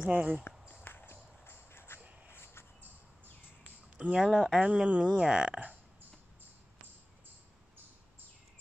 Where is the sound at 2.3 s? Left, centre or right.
Left.